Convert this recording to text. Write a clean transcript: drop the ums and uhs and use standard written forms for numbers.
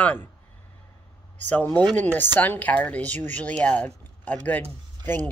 So Moon and the Sun card is usually a good thing.